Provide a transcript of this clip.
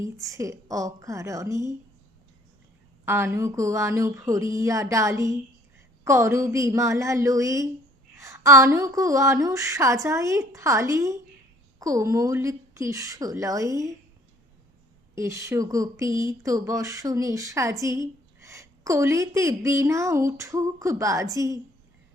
হইছে অকারণে। আনো গো আনো ভরিয়া ডালি করবী মালা লয়ে, আনো গো আনো সাজায়ে থালি কোমল কিশলয়ে। এসো গো পীত বসনে সাজি, কোলেতে বীণা উঠুক বাজি।